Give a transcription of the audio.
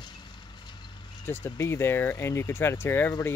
just to be there, and you could try to tear everybody